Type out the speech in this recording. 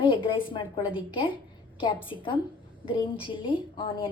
Egg rice ಮಾಡ್ಕೊಳ್ಳೋದಕ್ಕೆ capsicum, green chilli, onion.